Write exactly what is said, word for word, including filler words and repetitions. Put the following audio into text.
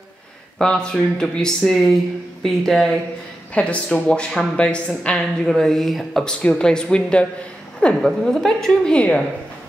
Bathroom, W C, bidet, pedestal wash hand basin, and you've got a obscure glazed window. And then we've got another bedroom here.